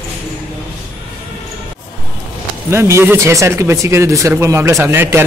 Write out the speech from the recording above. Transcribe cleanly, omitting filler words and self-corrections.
ma'am, ये जो 6 साल की बच्ची का जो दुष्कर्म का मामला सामने आया,